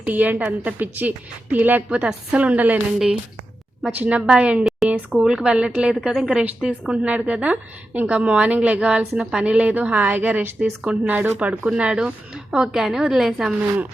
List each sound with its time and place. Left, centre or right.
0.0 s a woman's voice: right
3.9 s a woman's voice: right
4.8 s a sound: centre
5.1 s a woman's voice: centre